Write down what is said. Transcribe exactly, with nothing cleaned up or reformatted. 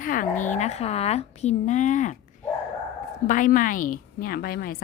ถางนี้นะคะ พินนาค ใบใหม่เนี่ยใบใหม่